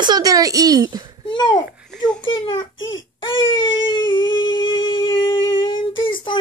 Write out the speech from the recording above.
Something to eat. No, you cannot eat. And this time.